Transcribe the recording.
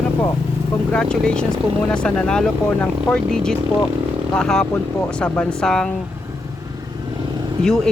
Ano po, congratulations po muna sa nanalo po ng 4 digit po kahapon po sa bansang.